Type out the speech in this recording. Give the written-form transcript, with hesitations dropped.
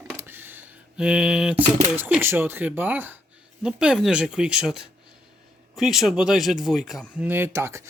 Co to jest? Quickshot chyba. No pewnie, że Quickshot. Quickshot bodajże dwójka. Tak.